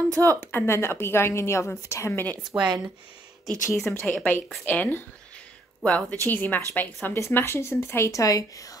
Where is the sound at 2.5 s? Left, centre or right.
Right.